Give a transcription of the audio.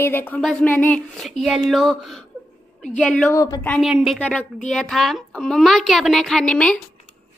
ये देखो, बस मैंने येलो येलो वो पता नहीं अंडे का रख दिया था। मम्मा क्या बनाए खाने में?